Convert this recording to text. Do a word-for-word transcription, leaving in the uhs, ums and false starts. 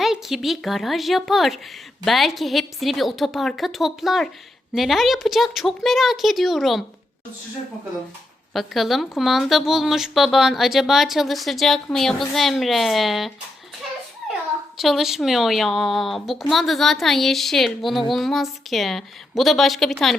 Belki bir garaj yapar. Belki hepsini bir otoparka toplar. Neler yapacak çok merak ediyorum. Çalışacak bakalım. Bakalım kumanda bulmuş baban. Acaba çalışacak mı Yavuz Emre? Çalışmıyor. Çalışmıyor ya. Bu kumanda zaten yeşil. Bunu olmaz ki. Bu da başka bir tane.